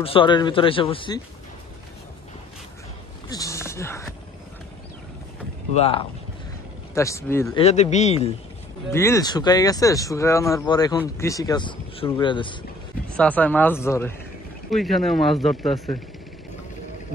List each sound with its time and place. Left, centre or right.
0.0 s speech: centre
3.3 s a sound: centre
5.8 s speech: left
6.9 s speech: centre
7.5 s speech: left
8.9 s speech: centre
13.1 s speech: centre